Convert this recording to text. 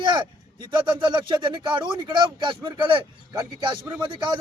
आहे. तिथं त्यांचं लक्ष त्यांनी काढून इकडे काश्मीरकडे, कारण की काश्मीरमध्ये काय.